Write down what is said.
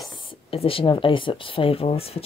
Edition of Aesop's Fables for